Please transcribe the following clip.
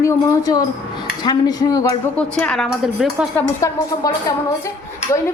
মনে হচ্ছে ওর স্বামীর সঙ্গে গল্প করছে। আর আমাদের ব্রেকফাস্টটা মুস্কান মৌসুম বলো কেমন হয়েছে? দৈনিক।